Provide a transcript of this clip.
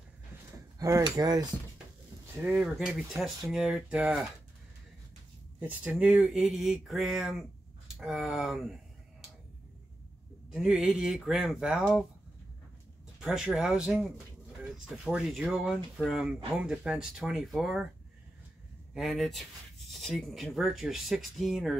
Alright guys, today we're going to be testing out, it's the new 88 gram, valve, the pressure housing. It's the 40 joule one from Home Defense 24, and it's so you can convert your 16 or